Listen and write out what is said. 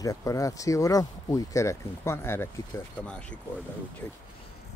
Reparációra. Új kerekünk van, erre kitört a másik oldal, úgyhogy.